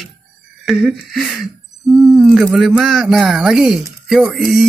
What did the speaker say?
Nggak boleh mak. Nah, lagi. Yuk.